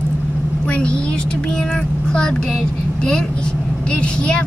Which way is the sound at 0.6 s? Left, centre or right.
Centre.